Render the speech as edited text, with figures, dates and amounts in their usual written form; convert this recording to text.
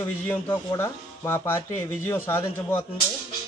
విజయంతో కూడా మా పార్టీ విజయం సాధించబోతుంది.